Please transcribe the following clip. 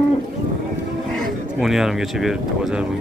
10,5 gacha beribdi bozor.